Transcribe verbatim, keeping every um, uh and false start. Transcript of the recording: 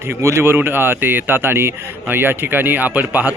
हिंगोलीवरून अ, ते येतात आणि अ, या ठिकाणी आपण पाहत.